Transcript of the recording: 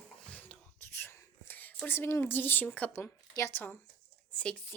Tamamdır. Burası benim girişim, kapım, yatağım. Seksi.